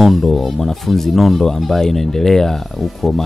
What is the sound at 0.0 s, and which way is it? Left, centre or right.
Speech, centre.